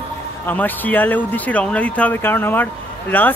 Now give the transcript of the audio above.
আমার শিয়ালের উদ্দেশ্যে রওনা দিতে হবে, কারণ আমার লাস্ট।